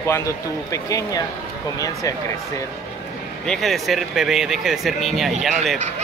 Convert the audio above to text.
Cuando tu pequeña comience a crecer, deje de ser bebé, deje de ser niña y ya no le